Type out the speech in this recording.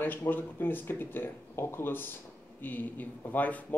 Нещо може да купим скъпите Oculus и Vive.